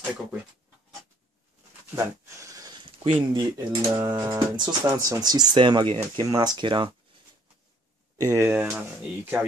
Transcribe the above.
Ecco qui. Bene. Quindi in sostanza è un sistema che maschera i cavi.